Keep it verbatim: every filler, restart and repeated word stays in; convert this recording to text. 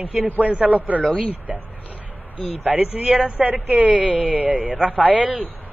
En quiénes pueden ser los prologuistas. Y pareciera ser que Rafael.